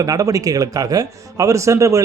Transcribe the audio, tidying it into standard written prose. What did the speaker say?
நடவடிக்கைகளுக்காக அவர் சென்ற.